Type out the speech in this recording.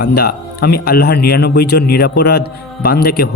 বান্দা, আমি আল্লাহর 99 জন নিরপরাধ বান্দাকে।